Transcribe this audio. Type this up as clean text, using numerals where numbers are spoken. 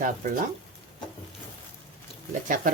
சாப்பிட்லாம். இல்லை சக்கரை.